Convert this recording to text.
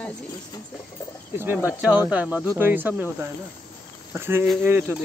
इसमें बच्चा होता है, मधु तो ये सब में होता है ना। ये तो।